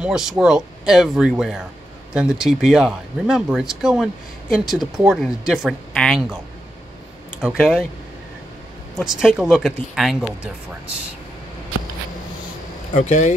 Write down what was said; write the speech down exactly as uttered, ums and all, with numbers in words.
More swirl everywhere than the T P I. Remember, it's going into the port at a different angle. Okay? Let's take a look at the angle difference. Okay?